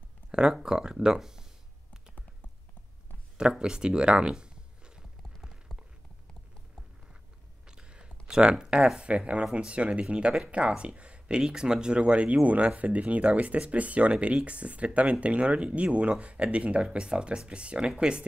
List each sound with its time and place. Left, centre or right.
0.3 s speech: centre
3.3 s a sound: centre
7.6 s speech: centre